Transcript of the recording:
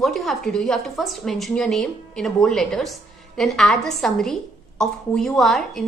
What you have to do, you have to first mention your name in a bold letters, then add the summary of who you are in